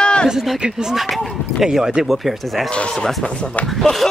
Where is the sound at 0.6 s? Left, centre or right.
Centre.